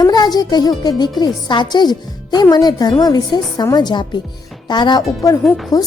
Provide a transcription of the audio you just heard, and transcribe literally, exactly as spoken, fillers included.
યમરાજે કહ્યું કે દીકરી, સાચે જ તે મને ધર્મ વિશે સમજ આપી. તારા ઉપર હું ખુશ.